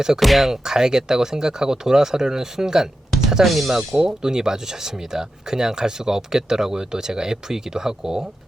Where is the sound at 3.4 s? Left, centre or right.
Centre.